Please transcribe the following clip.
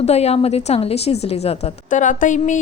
सुद्धा यामध्ये चांगले शिजले जातात. तर आता मी